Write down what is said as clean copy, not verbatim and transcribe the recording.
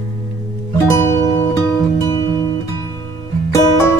(no speech)